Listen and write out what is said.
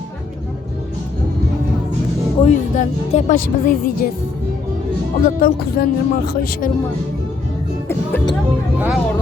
O yüzden tek başımıza izleyeceğiz. Allah'tan kuzenlerim, arkadaşlarım var.